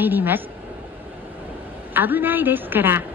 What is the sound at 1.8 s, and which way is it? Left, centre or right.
A woman's voice, centre.